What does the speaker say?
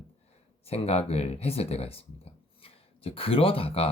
생각을 했을 때가 있습니다. 이제 그러다가